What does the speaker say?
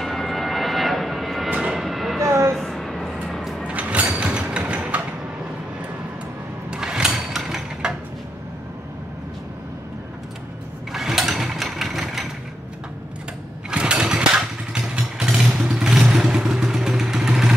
Here it goes.